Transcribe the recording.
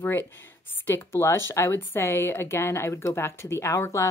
Stick blush. I would say, again, I would go back to the Hourglass.